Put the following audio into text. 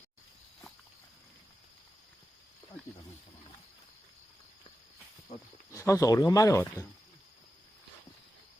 산소 오래간만에 왔다.